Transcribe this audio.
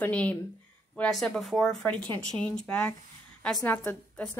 The name. What I said before, Freddy can't change back. That's not